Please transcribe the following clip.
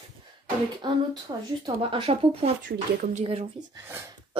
Avec un autre juste en bas, un chapeau pointu, les gars, comme dirait Jean-Fils.